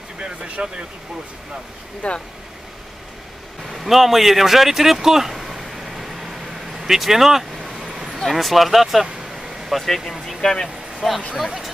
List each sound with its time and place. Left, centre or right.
0.2 s speech: right
2.0 s speech: left
3.7 s speech: centre
6.8 s vehicle: centre
8.3 s speech: centre
11.3 s speech: centre